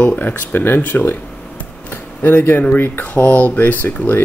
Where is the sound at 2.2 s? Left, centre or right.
Left.